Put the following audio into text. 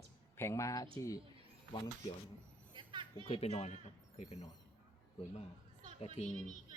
แผงม้าที่วังน้ำเขียวนะครับ ผมเคยไปนอนนะครับ เคยไปนอน สวยมากกระทิง